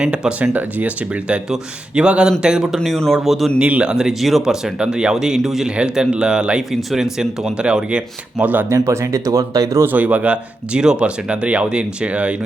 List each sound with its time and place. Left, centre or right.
0.0 s speech: right
2.0 s speech: centre
2.8 s speech: centre
3.6 s speech: right
3.9 s speech: centre
5.6 s speech: centre
6.6 s speech: centre
7.6 s speech: right
8.4 s speech: right
8.7 s speech: right
9.8 s speech: right
10.3 s speech: centre